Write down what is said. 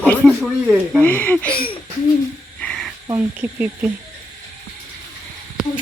আমি তো শুনি রে। অঙ্কি পিপি।